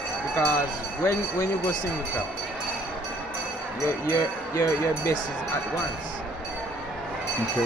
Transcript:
Because when you go single track, your best is at once. Okay.